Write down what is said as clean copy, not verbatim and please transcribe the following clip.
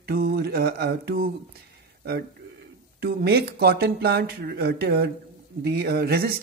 To make cotton plant resistant.